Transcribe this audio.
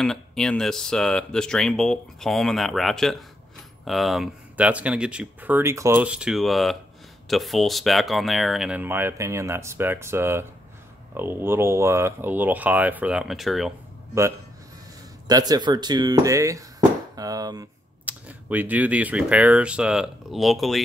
In this drain bolt palm and that ratchet, that's going to get you pretty close to full spec on there, and in my opinion, that spec's a little high for that material. But that's it for today. We do these repairs locally.